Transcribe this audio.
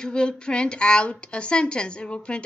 Will print out a sentence. It will print